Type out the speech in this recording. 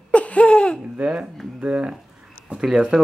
Да. Вот Илья оставил.